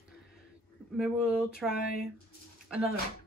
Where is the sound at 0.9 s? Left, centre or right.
Centre.